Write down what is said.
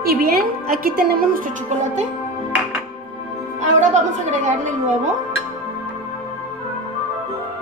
Y bien, aquí tenemos nuestro chocolate. Ahora vamos a agregarle el huevo.